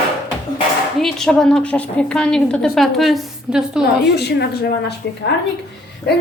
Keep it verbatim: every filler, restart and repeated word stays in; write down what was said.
I trzeba nagrzać piekarnik do temperatury do stu No i już się nagrzewa nasz piekarnik.